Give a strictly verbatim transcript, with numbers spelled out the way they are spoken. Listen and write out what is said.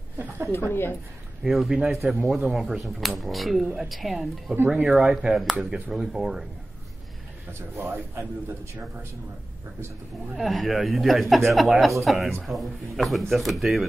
Twenty-eighth. It would be nice to have more than one person from the board. To attend. But bring your iPad because it gets really boring. That's right. Well, I, I move that the chairperson re- represent the board. Yeah, you guys did that last All of these time. public meetings. That's what, that's what David.